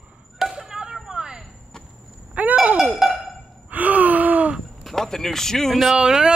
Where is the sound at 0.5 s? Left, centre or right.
Centre.